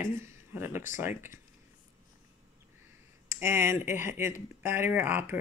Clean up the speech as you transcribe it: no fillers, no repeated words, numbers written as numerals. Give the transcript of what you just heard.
What it looks like. And it battery operated.